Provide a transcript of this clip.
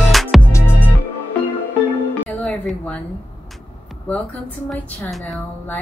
Hello everyone, welcome to my channel,